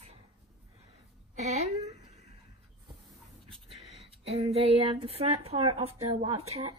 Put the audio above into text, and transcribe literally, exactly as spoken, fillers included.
And, and there you have the front part of the Wildcat.